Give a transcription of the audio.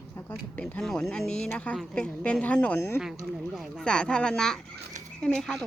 แล้วก็จะเป็นถนนอันนี้นะคะ เป็นถนน ห่างถนนใหญ่มา สาธารณะใช่ไหมคะตรง